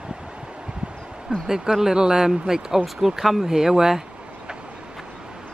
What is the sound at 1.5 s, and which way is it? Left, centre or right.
Speech, centre.